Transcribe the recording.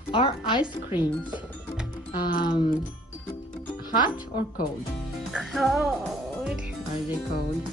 Are ice creams hot or cold? Cold. Are they cold?